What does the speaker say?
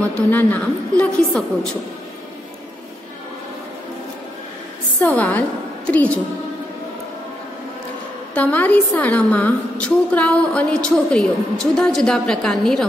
રમતોના નામ લખી શકો છો. સવાલ ત્રીજો, તમારી શાળામાં છોકરાઓ અને છોકરીઓ જુદા જુદા પ્રકારની